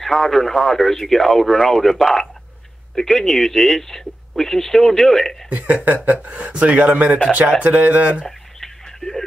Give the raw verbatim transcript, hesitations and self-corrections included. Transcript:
Harder and harder as you get older and older, but the good news is we can still do it. So you got a minute to chat today then?